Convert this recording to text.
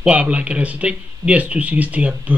Waa apply garaysatay DS-260-ga.